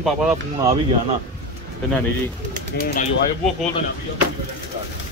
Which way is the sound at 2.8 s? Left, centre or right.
Left.